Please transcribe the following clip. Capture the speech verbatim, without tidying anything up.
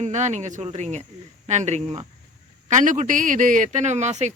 தான் நீங்க சொல்றீங்க. நன்றிங்கம்மா. கண்ணுக்குட்டி இது எத்தனை மாசம்?